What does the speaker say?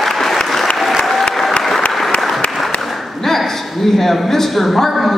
Next, we have Mr. Martin